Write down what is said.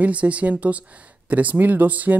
1600, 3200.